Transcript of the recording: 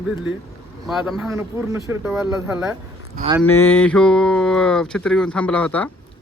भिजली. माझा मागणं पूर्ण शर्ट वाढला झालाय आणि ह्यो छत्री घेऊन थांबला होता.